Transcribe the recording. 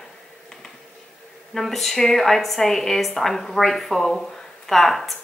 Number two, I'd say, is that I'm grateful that